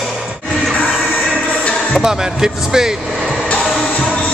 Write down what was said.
Come on, man, keep the speed.